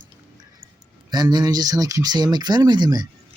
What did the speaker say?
Benden önce sana kimse yemek vermedi mi?